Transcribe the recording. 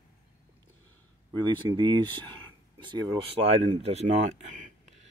Releasing these, see if it'll slide, and it does not.